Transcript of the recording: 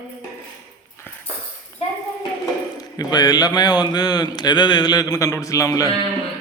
இப்போ எல்லாமே வந்து எது எது எதில் இருக்குன்னு கண்டுபிடிச்சிடலாம்ல. ஆமாம்.